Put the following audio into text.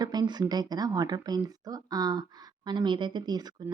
Paints ఉంటాయి కదా, water పెయింట్స్తో మనం ఏదైతే తీసుకున్నామో.